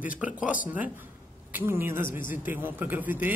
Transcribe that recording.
Precoce, né? Que menina às vezes interrompe a gravidez.